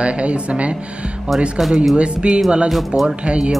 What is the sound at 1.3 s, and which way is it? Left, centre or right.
Speech, centre.